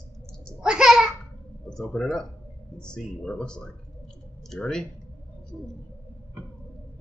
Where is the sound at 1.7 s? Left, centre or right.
Centre.